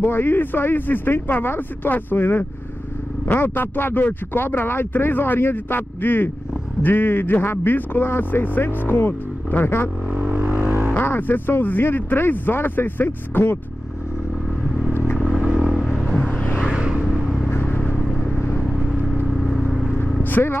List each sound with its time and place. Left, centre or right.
0.0 s speech: left
10.2 s vehicle: right
10.9 s speech: left
15.2 s vehicle: centre
17.5 s vehicle: left
19.3 s vehicle: centre
20.2 s vehicle: left